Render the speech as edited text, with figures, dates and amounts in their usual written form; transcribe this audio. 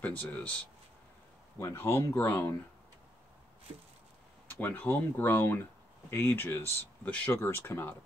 Happens is when homegrown ages, the sugars come out of